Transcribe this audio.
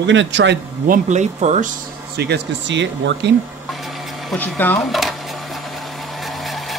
We're gonna try one blade first so you guys can see it working. Push it down.